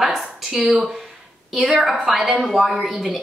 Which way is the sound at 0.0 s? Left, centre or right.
Centre.